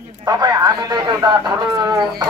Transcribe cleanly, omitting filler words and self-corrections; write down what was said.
तपाईँ हामीले एउटा ठुलो।